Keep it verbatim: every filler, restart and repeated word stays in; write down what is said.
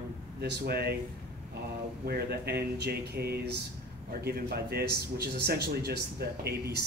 This way, uh, where the N J Ks are given by this, which is essentially just the A B C.